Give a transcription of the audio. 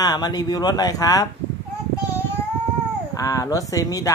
มารีวิวรถอะไรครับ รถเซมิด